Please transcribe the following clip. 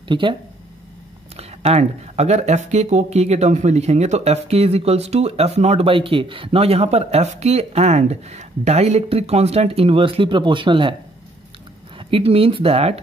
ठीक है। एंड अगर एफ के को के के टर्म्स में लिखेंगे तो F k is equals to F naught by k। Now यहां पर F k and dielectric constant inversely proportional है। It means that